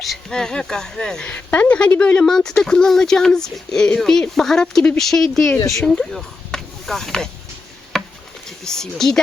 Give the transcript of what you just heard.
He he, kahve. Ben de hani böyle mantıda kullanılacağınız bir baharat gibi bir şey diye düşündüm. Yok. Kahve. Gibisi yok.